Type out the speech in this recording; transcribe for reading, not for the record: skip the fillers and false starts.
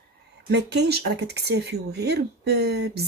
ما كاينش، راه كتكتفيو غير.